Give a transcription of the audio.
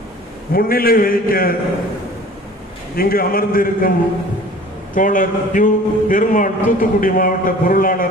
முன்னிலை வகிக்க இங்கு அமர்ந்திருக்கும் தோழர் யு. பெருமாள், தூத்துக்குடி மாவட்ட பொருளாளர்.